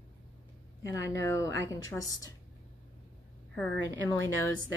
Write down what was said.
And I know I can trust her, and Emily knows